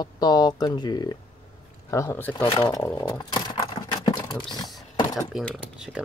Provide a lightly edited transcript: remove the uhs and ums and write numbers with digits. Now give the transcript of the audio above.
多，跟住係咯，紅色多多我攞，Oops，喺側邊出緊。